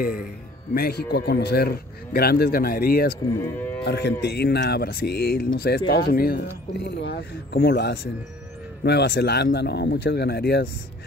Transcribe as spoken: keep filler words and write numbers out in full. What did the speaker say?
México a conocer grandes ganaderías como Argentina, Brasil, no sé, Estados Unidos. ¿Cómo lo hacen? ¿Cómo lo hacen? Nueva Zelanda, ¿no? Muchas ganaderías.